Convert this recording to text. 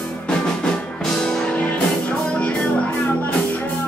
And then they told you how much.